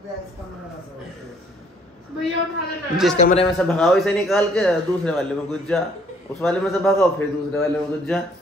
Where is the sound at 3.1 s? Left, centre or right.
Left.